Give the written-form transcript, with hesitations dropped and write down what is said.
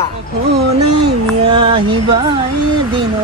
আহিবা এদিন।